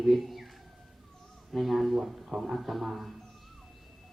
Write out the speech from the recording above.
วิต ในงานบวชของอาตมา